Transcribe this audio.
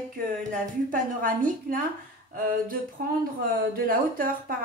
Avec la vue panoramique là, de prendre de la hauteur par